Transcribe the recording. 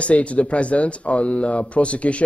SA to the President on prosecution.